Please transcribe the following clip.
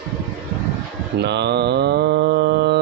না।